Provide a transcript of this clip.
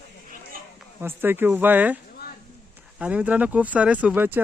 मस्त की उभा आहे. आणि मित्रांनो, खूप सारे शुभेच्छा.